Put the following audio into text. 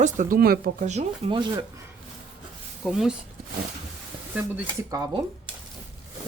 Просто думаю, покажу, може, комусь це буде цікаво.